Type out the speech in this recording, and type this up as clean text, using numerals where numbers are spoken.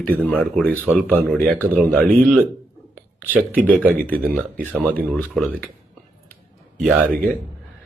ಇದನ್ನ ಮಾಡಿಕೊಡಿ ಸ್ವಲ್ಪ ನೋಡಿ. ಯಾಕಂದ್ರೆ ಒಂದು ಅಳಿಲ್ ಶಕ್ತಿ ಬೇಕಾಗಿತ್ತು ಇದನ್ನ, ಈ ಸಮಾಧಿನ ಉಳಿಸ್ಕೊಳ್ಳೋದಕ್ಕೆ. ಯಾರಿಗೆ?